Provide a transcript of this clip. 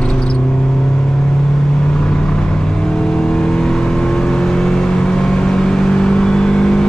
(no speech)